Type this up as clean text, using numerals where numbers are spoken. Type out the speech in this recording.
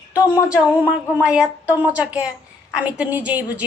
তো মজা, ও মা গো মা, এত মজা কে আমি তো নিজেই বুঝি।